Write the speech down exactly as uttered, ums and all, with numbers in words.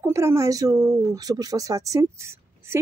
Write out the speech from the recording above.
Comprar mais o superfosfato cem.